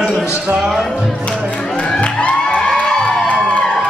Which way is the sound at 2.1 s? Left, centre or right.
Left.